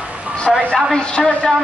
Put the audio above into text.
So it's Abby Stewart down.